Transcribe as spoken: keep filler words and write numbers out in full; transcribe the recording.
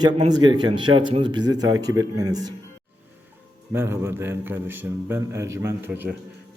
Yapmanız gereken şartımız bizi takip etmeniz. Merhaba değerli kardeşlerim, ben Ercüment Hoca.